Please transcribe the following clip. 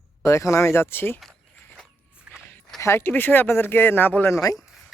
তো এখন আমি যাচ্ছি। হ্যাঁ, একটি বিষয় আপনাদেরকে না বলে নয়।